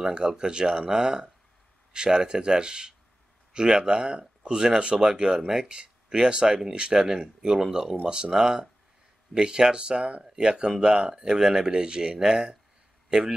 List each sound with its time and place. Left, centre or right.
0.1 s speech: right
8.3 s speech: centre